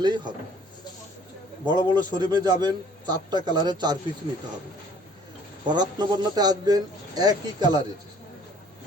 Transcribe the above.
হবে। বড় বড় শোরুমে যাবেন, চারটা কালারের 4 পিস নিতে হবে। রত্নবর্ণতে আসবেন, একই কালারের।